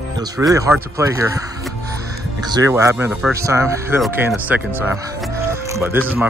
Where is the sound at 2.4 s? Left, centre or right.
Centre.